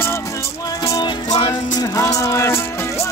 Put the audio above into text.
One heart.